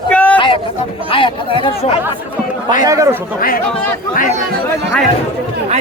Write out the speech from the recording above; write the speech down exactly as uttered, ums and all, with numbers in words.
আয় এক হাজার, আয় এক হাজার এগারোশো, এগারোশো। আয় এগারোশো, আয় এগারোশো, আয়।